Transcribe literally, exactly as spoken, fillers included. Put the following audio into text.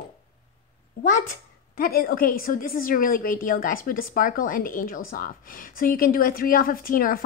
What? That is, okay, so this is a really great deal, guys, with the Sparkle and the Angel Soft. So you can do a three off fifteen or a